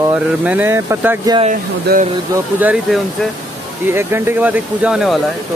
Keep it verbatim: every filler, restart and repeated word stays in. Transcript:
और मैंने पता किया है उधर जो पुजारी थे उनसे कि एक घंटे के बाद एक पूजा होने वाला है। तो।